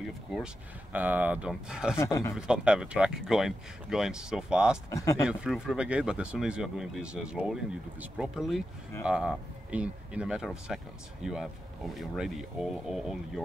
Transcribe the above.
Of course, don't have a truck going so fast through the gate. But as soon as you are doing this slowly and you do this properly, in a matter of seconds, you have already all your